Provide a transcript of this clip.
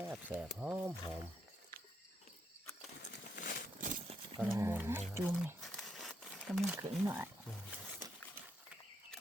บแซ่บหอมหอม กำลังหมุนเลยครับ จุ่มนี่ กำลังขึ้นหน่อย